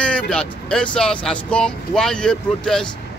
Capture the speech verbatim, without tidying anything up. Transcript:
That EndSARS has come one year protest.